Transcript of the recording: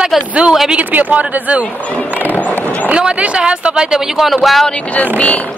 Like a zoo, and we get to be a part of the zoo. You know what? They should have stuff like that when you go in the wild and you can just be.